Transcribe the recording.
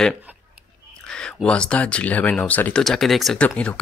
है वांसदा, जिला है नवसारी। तो जाके देख सकते हो अपनी।